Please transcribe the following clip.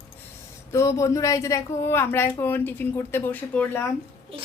তো বন্ধুরা এই যে দেখো আমরা এখন টিফিন করতে বসে পড়লাম।